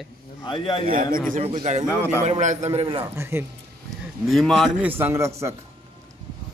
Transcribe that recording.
आइए आइए। किसी में कुछ भीम बना देता मेरे बिना। भीम आर्मी संरक्षक।